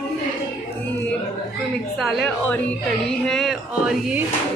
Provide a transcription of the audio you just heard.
ये कोई मिक्स दाल है और ये कढ़ी है और ये।